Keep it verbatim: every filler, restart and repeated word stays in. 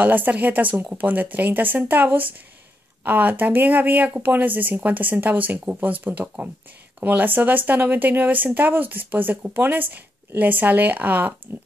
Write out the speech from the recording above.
Las tarjetas un cupón de treinta centavos. Uh, también había cupones de cincuenta centavos en coupons punto com. Como la soda está a noventa y nueve centavos, después de cupones le sale a